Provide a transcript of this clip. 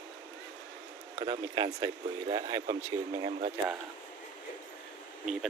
ก็ต้องมีการใส่ปุ๋ยและให้ความชื้นไม่งั้นมันก็จะ มีปัญ